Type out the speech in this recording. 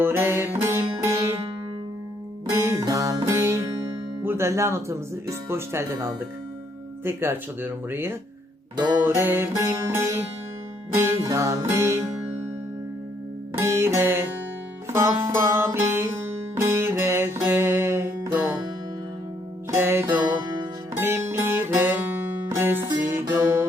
Re, mi, mi, mi, la, mi. Burada la notamızı üst boş telden aldık. Tekrar çalıyorum burayı. Do, re, mi, mi, mi, la, mi, mi, re, fa, fa, mi, mi, re, re, do, re, do, mi, mi, re, re, si, do.